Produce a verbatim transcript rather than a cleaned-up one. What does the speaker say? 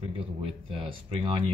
Sprinkled with uh, spring onion.